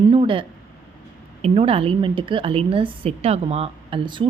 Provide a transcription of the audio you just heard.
என்னோட அலைன்மெண்ட்டுக்கு aligners set ஆகுமா அல்ல சூட்.